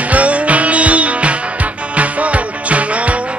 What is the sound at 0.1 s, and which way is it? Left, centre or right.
Music, right.